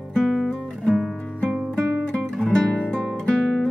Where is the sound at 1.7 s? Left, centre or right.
Centre.